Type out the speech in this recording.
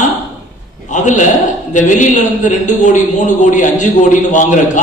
அதுல இந்த வெளியில இருந்து 2 கோடி 3 கோடி 5 கோடின்னு வாங்குற.